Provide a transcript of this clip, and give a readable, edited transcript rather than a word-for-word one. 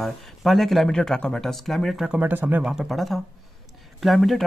पहले chlamydia ट्रैकोमेटस, chlamydia ट्रैकोमेटस हमने वहां पे पढ़ा था। क्लैमिडिया।